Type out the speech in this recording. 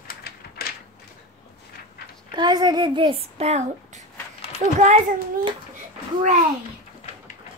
Guys, I did this belt. So guys, I need gray.